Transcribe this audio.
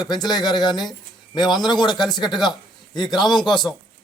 పెంచలయ్య గారు కానీ మేమందరం కూడా కలిసికట్టుగా ఈ గ్రామం కోసం.